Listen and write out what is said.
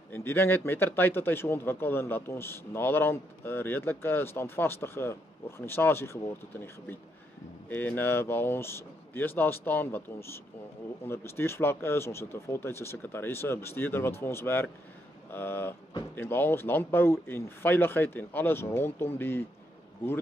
En die ding het mettertyd het hy so ontwikkel en laat ons naderhand 'n redelike standvaste organisasie geword het in die gebied. En waar ons deesdae staan, wat ons onder bestuursvlak is, ons het 'n voltydse sekretaresse, 'n bestuurder wat vir ons werk. En waar ons landbou en veiligheid en alles rondom die